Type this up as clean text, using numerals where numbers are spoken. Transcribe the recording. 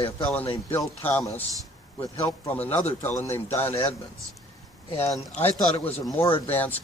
A fellow named Bill Thomas with help from another fellow named Don Edmonds. And I thought it was a more advanced